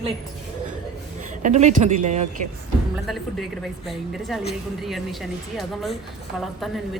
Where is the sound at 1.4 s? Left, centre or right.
Right.